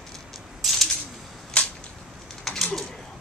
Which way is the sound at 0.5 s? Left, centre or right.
Centre.